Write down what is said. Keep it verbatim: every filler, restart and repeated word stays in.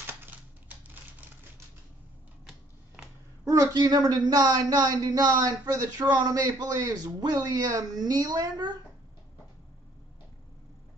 Rookie number to nine ninety-nine for the Toronto Maple Leafs, William Nylander.